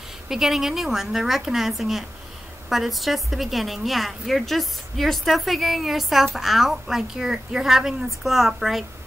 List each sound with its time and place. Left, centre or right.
0.3 s a woman's voice: centre